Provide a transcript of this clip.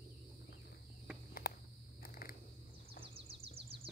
(no speech)